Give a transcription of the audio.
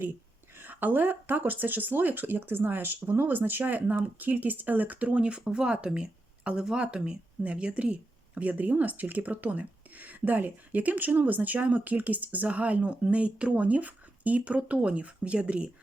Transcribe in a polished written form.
Але також це число, як ти знаєш, воно визначає нам кількість електронів в атомі, але в атомі, не в ядрі. В ядрі у нас тільки протони. Далі, яким чином визначаємо кількість загальну нейтронів і протонів в ядрі?